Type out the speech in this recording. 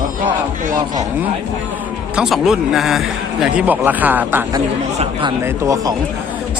ก็ตัวของ ทั้งสองรุ่นนะฮะ อย่างที่บอกราคาต่างกันอยู่ประมาณ3,000ในตัวของ